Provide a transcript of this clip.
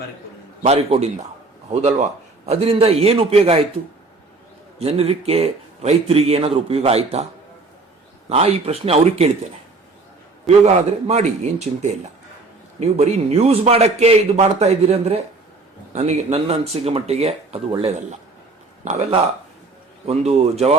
ಬಾರಿಕೋಡಿಂದ, ಹೌದಲ್ವಾ? ಅದರಿಂದ ಏನು ಉಪಯೋಗ ಆಯಿತು ಜನರಿಗೆ, ರೈತರಿಗೆ ಏನಾದರೂ ಉಪಯೋಗ ಆಯಿತಾ? ನಾ ಈ ಪ್ರಶ್ನೆ ಅವ್ರಿಗೆ ಕೇಳ್ತೇನೆ. ಉಪಯೋಗ ಆದರೆ ಮಾಡಿ, ಏನು ಚಿಂತೆ ಇಲ್ಲ. ನೀವು ಬರೀ ನ್ಯೂಸ್ ಮಾಡೋಕ್ಕೆ ಇದು ಮಾಡ್ತಾ ಇದ್ದೀರಿ ಅಂದರೆ ನನಗೆ, ನನ್ನ ಅನಿಸಿಕೆ ಮಟ್ಟಿಗೆ ಅದು ಒಳ್ಳೆಯದಲ್ಲ. ನಾವೆಲ್ಲ ಒಂದು ಜವಾಬ್.